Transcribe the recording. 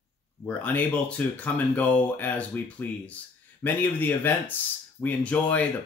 We're unable to come and go as we please. Many of the events we enjoy, the